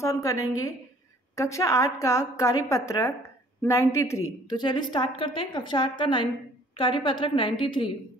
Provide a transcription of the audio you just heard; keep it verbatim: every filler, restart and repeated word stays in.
Solve करेंगे कक्षा आठ का कार्यपत्रक तिरानवे। तो चलिए स्टार्ट करते हैं कक्षा आठ का नाइन कार्यपत्रक तिरानवे।